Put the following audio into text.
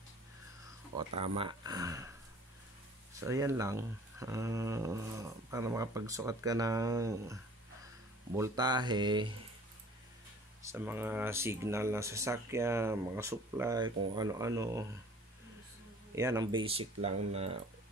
O, tama. So, yan lang. Para makapagsukat ka ng voltahe sa mga signal na sasakyan, mga supply, kung ano-ano. Yan ang basic lang na.